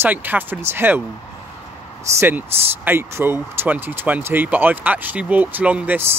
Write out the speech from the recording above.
St Catherine's Hill since April 2020, but I've actually walked along this